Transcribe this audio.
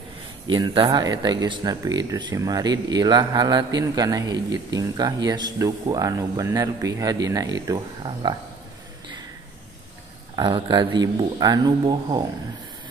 Intaha eta geus nepi itu si marid ila halatin kana hiji tingkah yasduku anu bener piha dina itu halah al kadzibu anu bohong.